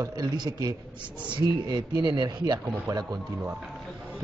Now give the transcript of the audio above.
Él dice que sí tiene energías como para continuar.